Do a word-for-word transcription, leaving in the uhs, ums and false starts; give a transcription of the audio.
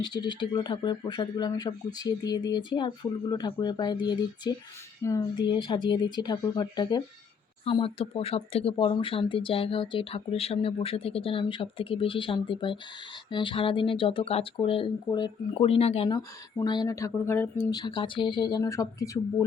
মিষ্টি টিষ্টিগুলো, ঠাকুরের প্রসাদগুলো আমি সব গুছিয়ে দিয়ে দিয়েছি, আর ফুলগুলো ঠাকুরের পায়ে দিয়ে দিচ্ছি, দিয়ে সাজিয়ে দিচ্ছি ঠাকুর ঘরটাকে। আমার তো সব থেকে পরম শান্তির জায়গা হচ্ছে এই ঠাকুরের সামনে বসে থেকে যেন আমি সব থেকে বেশি শান্তি পাই। সারাদিনে যত কাজ করে করে করি না কেন, মনে হয় যেন ঠাকুর ঘরের কাছে এসে যেন সব কিছু বলে।